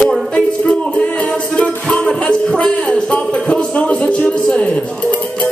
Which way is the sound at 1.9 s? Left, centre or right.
Left.